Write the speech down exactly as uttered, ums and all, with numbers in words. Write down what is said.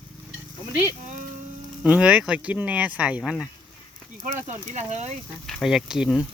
โอ้มันดิ เฮ้ยข่อยกินแน่ใส่มันน่ะ กินคนละส่วนที่ละเฮ้ย ข่อยอยากกิน